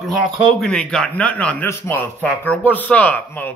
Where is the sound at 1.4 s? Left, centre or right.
Left.